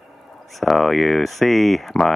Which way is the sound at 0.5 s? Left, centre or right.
Centre.